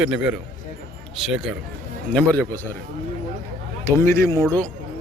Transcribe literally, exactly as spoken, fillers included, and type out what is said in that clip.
నీ పేరు? శేఖర్. నెంబర్ చెప్పు సార్. తొమ్మిది మూడు.